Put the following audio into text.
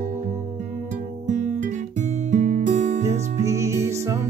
There's peace I'm